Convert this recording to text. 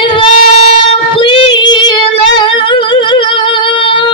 إذا قيل.